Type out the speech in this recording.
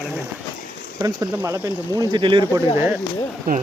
Friends வந்து மழை பெஞ்சு 3 inch delivery போட்டுக்குது.